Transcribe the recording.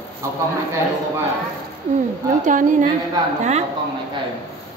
เอากล้องมาใกล้ลูกว่า น้องจอนี่นะ แม่บ้าน จ้า เอากล้องมาใกล้